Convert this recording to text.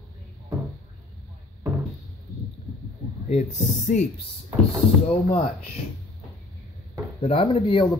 It seeps so much that I'm going to be able to